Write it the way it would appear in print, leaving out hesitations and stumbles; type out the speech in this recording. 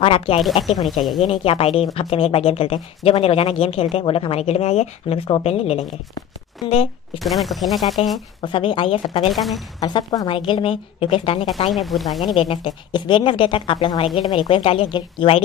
और आपकी ID active होनी चाहिए। ये नहीं कि आप आईडी हफ्ते में एक बार गेम खेलते हैं। जो बंदे रोजाना गेम खेलते हैं वो लोग हमारे गिल्ड में आइए, हम लोग उसको ओपनली ले लेंगे। बंदे इस टूर्नामेंट को खेलना चाहते हैं वो सभी आइए, सबका welcome है। और सबको हमारे गिल्ड में रिक्वेस्ट डालने का टाइम है बुधवार यानी वेडनेसडे। इस वेडनेसडे तक आप लोग हमारे गिल्ड में रिक्वेस्ट डालिए, गिल्ड UID।